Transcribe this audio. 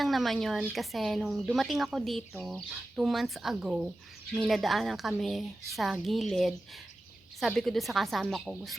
Lang naman yon kasi nung dumating ako dito, 2 months ago, may nadaanan kami sa gilid. Sabi ko doon sa kasama ko, gusto